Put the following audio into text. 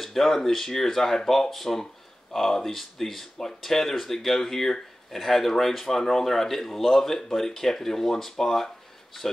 Done this year is I had bought some these like tethers that go here and had the rangefinder on there. I didn't love it, but it kept it in one spot. So.